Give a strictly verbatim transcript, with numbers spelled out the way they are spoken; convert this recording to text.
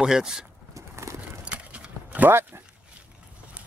Hits. But.